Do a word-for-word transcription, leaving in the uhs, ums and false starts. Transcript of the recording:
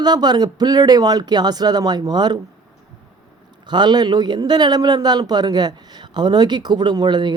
தான் பாருங்கள், பிள்ளையுடைய வாழ்க்கை ஆசீர்வாதமாய் மாறும். ஹல்லேலூயா. எந்த நிலைமையில இருந்தாலும் பாருங்கள், அவரை நோக்கி கூப்பிடும் பொழுது.